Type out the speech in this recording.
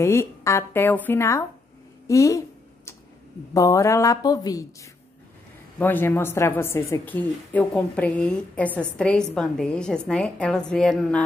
Aí até o final e bora lá pro vídeo. Bom, gente, mostrar vocês aqui, eu comprei essas três bandejas, né? Elas vieram